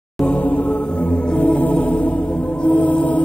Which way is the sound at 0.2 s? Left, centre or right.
Left.